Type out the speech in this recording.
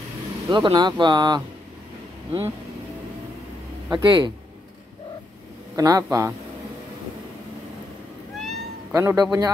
Lo kenapa? Oke. Kenapa? Kan udah punya.